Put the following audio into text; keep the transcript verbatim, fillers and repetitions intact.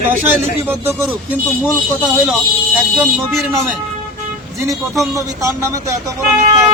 ভাষায় লিপিবদ্ধ করুক, কিন্তু মূল কথা হইল একজন নবীর নামে, যিনি প্রথম নবী, তার নামে তো এত বড় মিথ্যা।